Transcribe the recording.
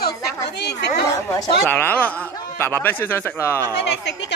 食嗰啲食到。藍藍啊，爸爸必須想食啦。你哋食啲。